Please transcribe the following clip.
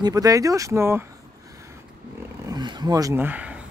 Не подойдешь, но можно.